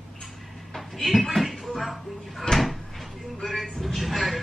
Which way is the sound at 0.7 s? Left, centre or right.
Centre.